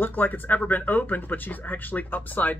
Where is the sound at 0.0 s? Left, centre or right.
Left.